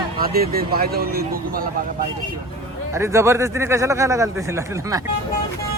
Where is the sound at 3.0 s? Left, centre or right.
Centre.